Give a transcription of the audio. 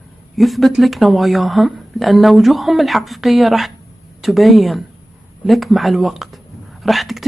يثبت لك نواياهم، لأن وجوههم الحقيقية راح تبين لك مع الوقت، راح تكتشف.